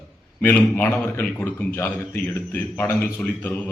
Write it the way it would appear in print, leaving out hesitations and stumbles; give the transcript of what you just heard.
மேலும் மாணவர்கள் கொடுக்கும் ஜாதகத்தை எடுத்து பாடங்கள் சொல்லித் தருபவர்.